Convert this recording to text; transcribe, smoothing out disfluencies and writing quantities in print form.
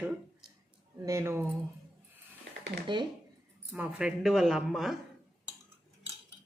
నేను అంటే మా ఫ్రెండ్ వాళ్ళ అమ్మ.